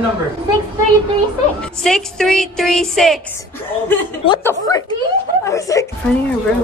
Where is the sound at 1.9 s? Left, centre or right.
Centre.